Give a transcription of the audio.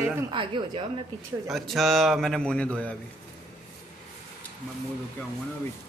तुम आगे हो जाओ, मैं पीछे हो जाऊँ। अच्छा, मैंने मुंह नहीं धोया अभी, मैं मुंह धो के आऊँगा ना अभी।